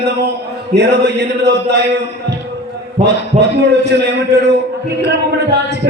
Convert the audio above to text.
28వ అధ్యాయం 13 వచ్చిన ఏమంటాడు? అతిక్రమమును దాచి.